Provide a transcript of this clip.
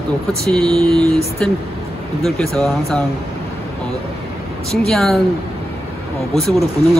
또 코치 스태프 분들께서 항상 신기한 모습으로 보는 것.